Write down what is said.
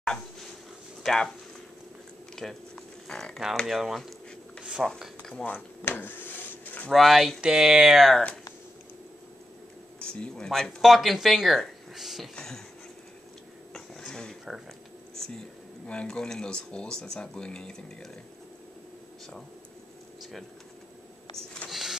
Dab. Good. Now the other one. Fuck. Come on. Where? Right there. See, when it's My fucking finger. That's gonna be perfect. See, when I'm going in those holes, that's not gluing anything together. So, it's good.